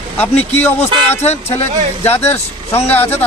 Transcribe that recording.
আপনি কি অবস্থায় আছেন, ছেলে যাদের সঙ্গে আছে।